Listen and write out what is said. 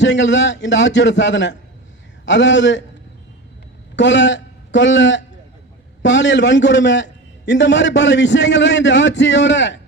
விஷயங்கள் தான் இந்த ஆட்சியோட சாதனை. அதாவது கொலை, கொள்ளை, பாலியல் வன்கொடுமை, இந்த மாதிரி பல விஷயங்கள் தான் இந்த ஆட்சியோட.